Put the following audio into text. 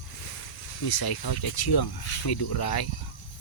นิสัยเขาจะเชื่องไม่ดุร้าย